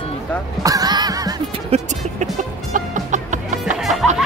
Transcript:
입니까?